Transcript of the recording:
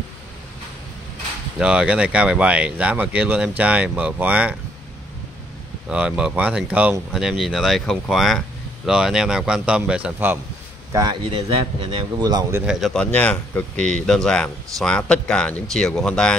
Rồi cái này K77 giá vào kia luôn em trai, mở khóa. Rồi mở khóa thành công, anh em nhìn ở đây không khóa. Rồi anh em nào quan tâm về sản phẩm KIDZ thì anh em cứ vui lòng liên hệ cho Tuấn nha. Cực kỳ đơn giản, xóa tất cả những chìa của Honda.